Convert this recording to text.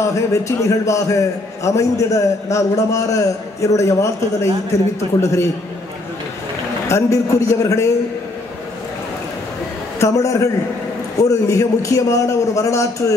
வெற்றி நிகழ்வாக அமைந்திட நான் உளமாற என்னுடைய வாழ்த்துதலை தெரிவித்துக் கொள்ளுகிறேன். அன்பிற்குரியவர்களே, தமிழர்கள் ஒரு மிக முக்கியமான ஒரு வரலாற்று